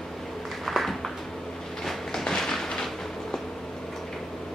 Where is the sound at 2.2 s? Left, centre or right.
Centre.